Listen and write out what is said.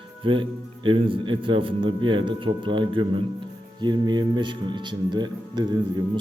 Ve evinizin etrafında bir yerde toprağa gömün. 20-25 gün içinde dediğiniz gibi.